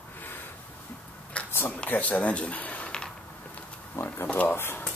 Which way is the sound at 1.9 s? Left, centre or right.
Left.